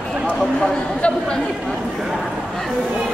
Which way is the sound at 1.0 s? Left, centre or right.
Centre.